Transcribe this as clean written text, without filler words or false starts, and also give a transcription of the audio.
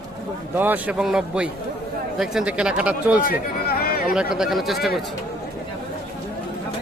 10 এবং 90। দেখছেন যে কেনাকাটা চলছে, আমরা একটা দেখানোর চেষ্টা করছি।